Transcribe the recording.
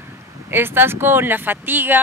Estás con la fatiga.